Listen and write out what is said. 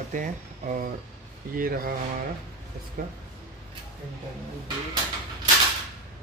आते हैं और ये रहा हमारा इसका इंटरनल।